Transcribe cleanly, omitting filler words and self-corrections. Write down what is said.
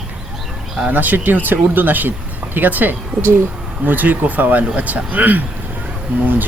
নাশিদটি হচ্ছে উর্দু নাশিদ, ঠিক আছে? জি। মুঝে কোফা ওয়ালু। আচ্ছা।